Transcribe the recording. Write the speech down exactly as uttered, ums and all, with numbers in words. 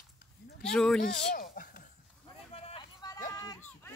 Joli.